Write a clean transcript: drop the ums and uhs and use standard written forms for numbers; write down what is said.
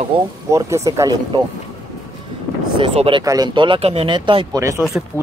Porque se calentó. Se sobrecalentó la camioneta y por eso se pudo.